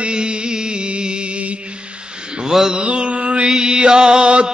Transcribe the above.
وذرياته.